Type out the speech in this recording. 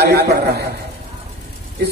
पड़ रहा है।